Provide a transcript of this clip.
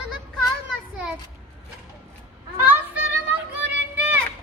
Alıp kalmasın. Aa, sarılar göründü.